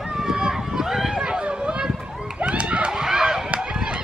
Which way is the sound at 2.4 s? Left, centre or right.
Right.